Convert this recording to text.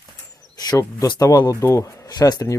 Щоб доставало до шестерні.